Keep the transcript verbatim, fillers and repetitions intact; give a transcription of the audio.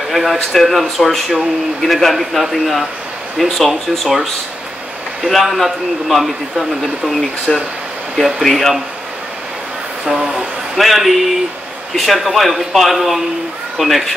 External source yung ginagamit natin na uh, yung songs, yung source, kailangan natin gumamit ito ng ganitong mixer, kaya preamp. So, ngayon i-share ko ngayon kung paano ang connection.